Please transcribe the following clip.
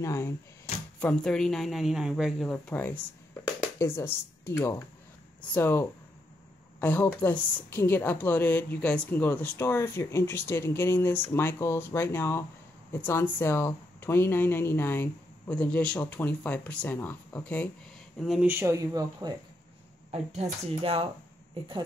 From $39.99 regular price is a steal. So I hope this can get uploaded. You guys can go to the store if you're interested in getting this. Michael's right now, it's on sale, $29.99 with an additional 25% off. Okay, and let me show you real quick. I tested it out. It cuts.